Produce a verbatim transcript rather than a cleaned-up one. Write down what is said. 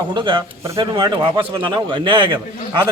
ಹುಡುಗ ಪ್ರತಿಭಟನೆ ಮಾಡಿ ವಾಪಸ್ ಬಂದ, ನಾವು ಅನ್ಯಾಯ ಆಗ್ಯದ. ಆದ್ರೆ.